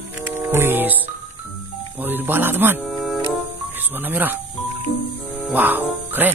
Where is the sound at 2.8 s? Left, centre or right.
Centre.